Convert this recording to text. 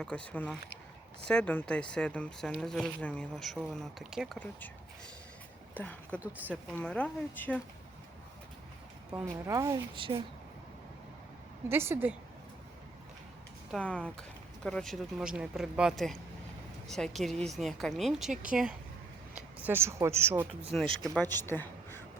Якось вона седом та й седом, все не зрозуміло, що воно таке, коротше. Так, а тут все помираюче. Помираюче. Іди сюди. Так, коротше, тут можна і придбати всякі різні камінчики. Все, що хочеш. О, тут знижки, бачите?